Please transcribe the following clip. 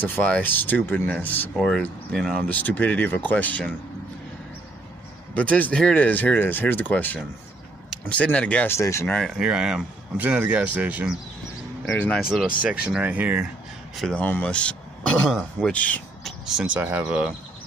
Justify stupidness or, you know, the stupidity of a question. But here it is, here's the question. I'm sitting at a gas station, right? Here I am. I'm sitting at a gas station. There's a nice little section right here for the homeless, which, since I have a